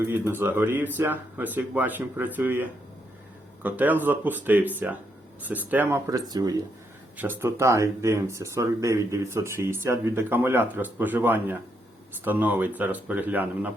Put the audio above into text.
Відповідно, загорівся, ось як бачимо, працює. Котел запустився, система працює. Частота, як дивимося, 49 960. Від акумулятора споживання становить, зараз переглянемо, на